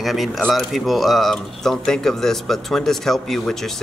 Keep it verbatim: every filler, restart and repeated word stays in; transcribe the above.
I mean, a lot of people um, don't think of this, but twin discs help you with your